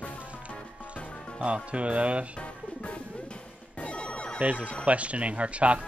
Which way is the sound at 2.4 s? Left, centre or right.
Left.